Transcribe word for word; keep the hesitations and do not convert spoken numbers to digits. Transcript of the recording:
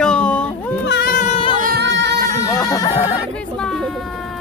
크리스마스.